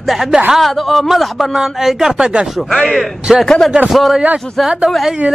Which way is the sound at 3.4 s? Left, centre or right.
Centre.